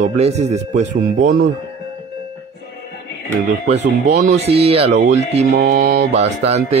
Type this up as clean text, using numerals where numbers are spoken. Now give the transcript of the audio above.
Dobleces, después un bonus. Después un bonus y a lo último bastante.